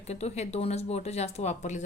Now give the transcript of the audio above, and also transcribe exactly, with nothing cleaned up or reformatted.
शक्यतो हे दोनच बोटं जास्त वापरले.